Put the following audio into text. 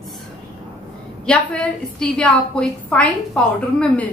या फिर स्टीविया आपको एक फाइन पाउडर में मिल